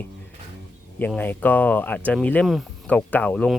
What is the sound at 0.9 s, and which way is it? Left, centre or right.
Speech, centre.